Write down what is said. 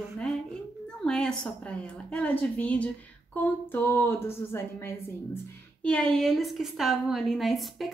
né? E não é só para ela, ela divide com todos os animaizinhos. E aí eles que estavam ali na expectativa.